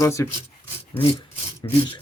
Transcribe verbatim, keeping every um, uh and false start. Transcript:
Засіб міг більш